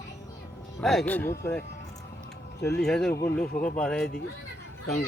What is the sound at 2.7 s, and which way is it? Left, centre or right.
Speech, centre.